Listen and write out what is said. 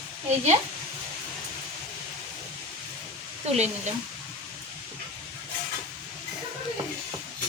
এই যে তুলে নিলাম।